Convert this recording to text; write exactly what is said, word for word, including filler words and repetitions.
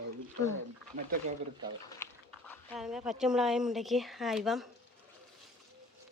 மெத்த இருக்காது. பாருங்க, பச்சை மிளகாயும் இன்றைக்கு ஆய்வம்.